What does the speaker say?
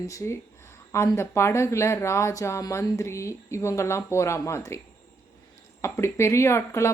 அந்த படகுல ராஜா, மந்திரி இவங்கெல்லாம் போகிற மாதிரி, அப்படி பெரிய ஆட்களாக.